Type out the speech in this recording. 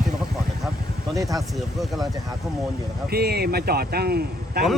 ที่โรงพักก่อนนะครับ ตอนนี้ทางสืบก็กำลังจะหาข้อมูลอยู่นะครับ พี่มาจอดตั้ง